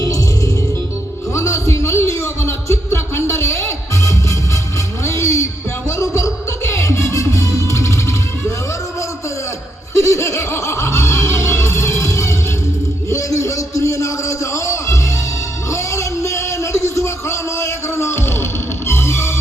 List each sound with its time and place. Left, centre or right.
1.3 s music: left
9.9 s music: left
13.1 s a sound: left
18.9 s music: left